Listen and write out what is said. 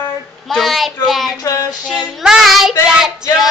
My Don't throw your trash in my backyard.